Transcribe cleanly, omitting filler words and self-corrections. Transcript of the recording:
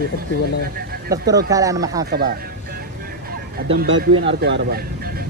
Xigtay wallahi. Dhakhtaroo kaale, ana maxaa qabaa? Haddaan baagweyn arko waa rabaa.